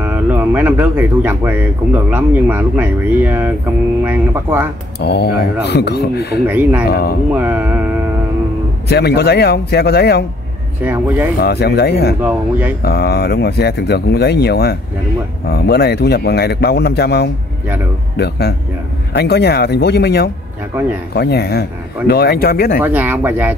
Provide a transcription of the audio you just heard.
Mấy năm trước thì thu nhập về cũng được lắm, nhưng mà lúc này bị công an nó bắt quá. Rồi cũng nghỉ nay là cũng. Xe mình có giấy không? Xe có giấy không? Xe không có giấy. Xe không giấy hả? Mô tô không có giấy. Đúng rồi, xe thường thường không có giấy nhiều ha. Dạ đúng rồi. Bữa này thu nhập một ngày được 300-400-500 không? Dạ được. Được ha. Dạ. Anh có nhà ở thành phố Hồ Chí Minh không? Dạ có nhà. Có nhà ha. Có nhà. Rồi anh cho em biết này. Có nhà ông bà già.